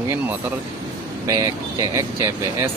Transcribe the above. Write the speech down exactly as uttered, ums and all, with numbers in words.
Motor P C X C B S.